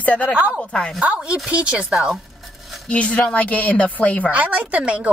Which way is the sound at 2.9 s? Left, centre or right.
Centre.